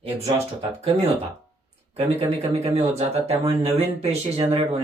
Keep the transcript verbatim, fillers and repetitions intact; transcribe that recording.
Exhaust होतात, कमी होतात, कमी कमी कमी कमी होत जातात. त्यामुळे नवीन पेशी जनरेट होणे.